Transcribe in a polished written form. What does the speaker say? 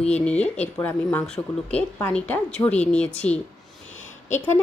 ধুয়ে নিয়ে এরপর আমি মাংসগুলোকে পানিটা ঝরিয়ে নিয়েছি। এখানে।